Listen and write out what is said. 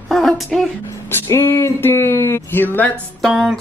Ats'ı̨, ts'ı̨ dı̨. Yilats'ǫ.